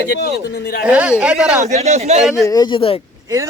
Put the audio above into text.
এই যে দেখ।